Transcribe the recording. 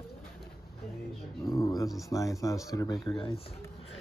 Ooh, this is nice. Not a Studebaker, guys.